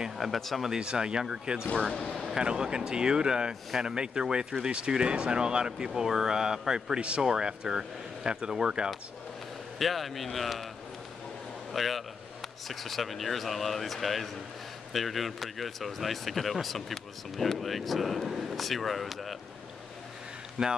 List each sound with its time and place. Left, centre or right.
0.2 s speech: centre
0.7 s speech: centre
2.0 s speech: centre
2.3 s speech: centre
9.8 s speech: centre
11.7 s a man's voice: centre
20.6 s speech: right